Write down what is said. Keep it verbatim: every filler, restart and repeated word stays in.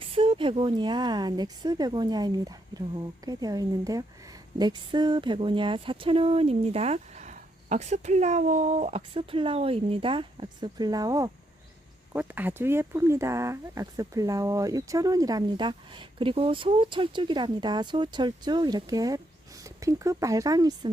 넥스 베고니아, 넥스 베고니아입니다. 이렇게 되어 있는데요. 넥스 베고니아 사천 원입니다. 악스플라워, 악스플라워입니다. 악스플라워 꽃 아주 예쁩니다. 악스플라워 육천 원이랍니다. 그리고 소철쭉이랍니다. 소철쭉 이렇게 핑크 빨강 있습니다.